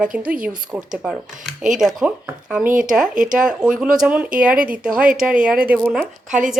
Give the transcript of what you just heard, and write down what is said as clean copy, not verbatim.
কিন্তু ইউজ করতে পারো। এই দেখো, আমি এটা এটা ওইগুলো যেমন এয়ারে দিতে হয়, এটা আর এয়ারে দেবো না, খালি।